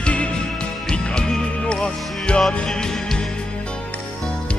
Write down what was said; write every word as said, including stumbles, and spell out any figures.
Mi camino hacia ti.